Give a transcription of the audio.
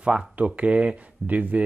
Fatto che deve